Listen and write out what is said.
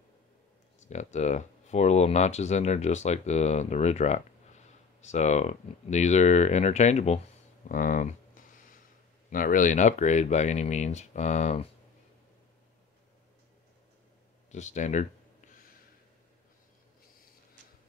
It's got the four little notches in there, just like the Ridgerock. So these are interchangeable. Not really an upgrade by any means. Just standard.